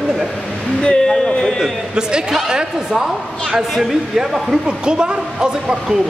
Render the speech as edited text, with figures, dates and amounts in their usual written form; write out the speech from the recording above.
Vinden, hè. Nee. Ik ga jou vinden. Dus ik ga uit de zaal en Celine, jij mag roepen, kom maar, als ik mag komen.